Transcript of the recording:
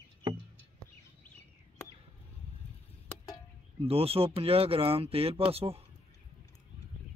250 گرام تیل پاسو۔